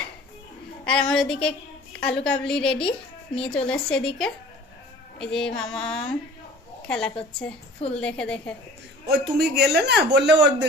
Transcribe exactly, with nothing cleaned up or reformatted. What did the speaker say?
আর আমার ওদিকে আলু কাবলি রেডি নিয়ে চলে এসছে এদিকে। এই যে মামা খেলা করছে ফুল দেখে দেখে। ওই তুমি গেলে না বললে।